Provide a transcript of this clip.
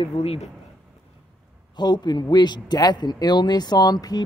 Hope and wish death and illness on people.